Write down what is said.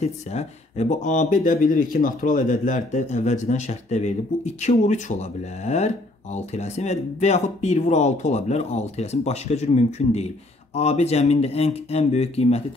Bu AB də bilirik ki, natural ədədlər də əvvəlcədən şərtdə verilir. Bu 2 vur 3 ola bilər, 6 eləsin və yaxud 1 vur 6 ola bilər, 6 eləsin. Başqa cür mümkün deyil. AB cəminin də ən böyük qiyməti.